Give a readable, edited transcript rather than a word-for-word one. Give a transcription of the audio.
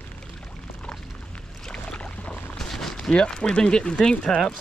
Yep, we've been getting dink taps.